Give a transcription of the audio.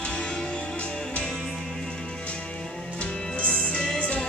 This is